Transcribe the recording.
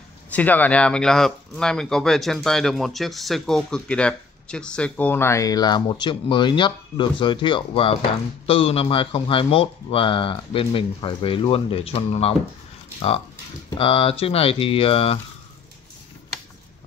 Xin chào cả nhà, mình là Hợp. Hôm nay mình có về trên tay được một chiếc Seiko cực kỳ đẹp. Chiếc Seiko này là một chiếc mới nhất được giới thiệu vào tháng 4 năm 2021 và bên mình phải về luôn để cho nó nóng. Đó. Chiếc này thì